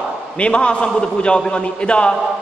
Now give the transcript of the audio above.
මේ මහා සම්බුද්ධ පූජාව පින්වත්නි එදා.